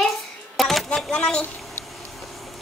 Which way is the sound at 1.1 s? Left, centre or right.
Centre.